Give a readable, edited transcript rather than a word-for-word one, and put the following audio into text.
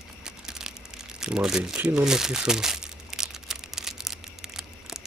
Made in China написано.